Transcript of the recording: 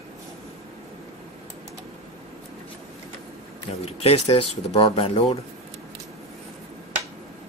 Now we replace this with the broadband load.